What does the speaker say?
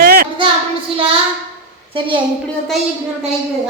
அப்படிதான் ஆட்டணும் ஷீலா. சரியா? இப்படி ஒரு கை, இப்படி ஒரு கை.